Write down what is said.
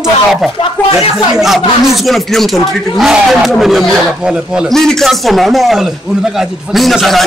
Toka hapa. Ah, bro, mimi sikuwa nafikiria mtanitreat. Mimi mtu ameniambia. Pole pole. Mimi ni customer ama Pole. Unataka aje tufanye? Mimi nataka.